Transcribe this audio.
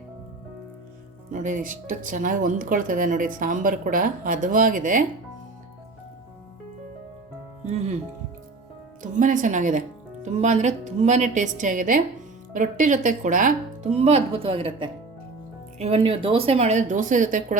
ನೋಡಿ, ಎಷ್ಟು ಚೆನ್ನಾಗಿ ಹೊಂದ್ಕೊಳ್ತಿದೆ ನೋಡಿ. ಸಾಂಬಾರು ಕೂಡ ಹದವಾಗಿದೆ. ತುಂಬಾ ಚೆನ್ನಾಗಿದೆ. ತುಂಬ ಅಂದರೆ ತುಂಬಾ ಟೇಸ್ಟಿಯಾಗಿದೆ. ರೊಟ್ಟಿ ಜೊತೆ ಕೂಡ ತುಂಬ ಅದ್ಭುತವಾಗಿರುತ್ತೆ. ಇವನ್ ನೀವು ದೋಸೆ ಮಾಡಿದರೆ ದೋಸೆ ಜೊತೆ ಕೂಡ.